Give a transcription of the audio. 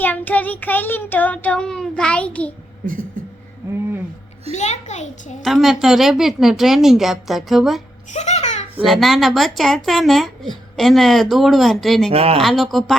આમ થોડી ખાઈ ને તો હું ભાગી. બ્લેક છે. તમે તો રેબિટને ટ્રેનિંગ આપતા, ખબર? એટલે નાના બચ્ચા હતા ને, એને દોડવાની ટ્રેનિંગ. આ લોકો.